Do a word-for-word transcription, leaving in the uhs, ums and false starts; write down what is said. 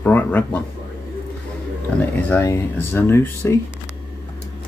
Bright red one. And it is a Zanussi.